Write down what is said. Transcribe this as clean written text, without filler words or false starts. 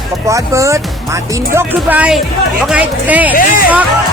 ปปอนเปิด มาตินยกขึ้นไปว่าไงเตะอีกออก